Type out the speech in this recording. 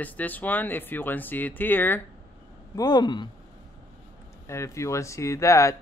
Is this one, if you can see it here, boom. And if you can see that,